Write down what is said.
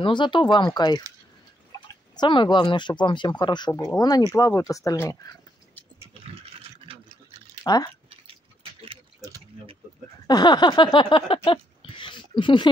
Но зато вам кайф. Самое главное, чтобы вам всем хорошо было. Вон они плавают, остальные. А?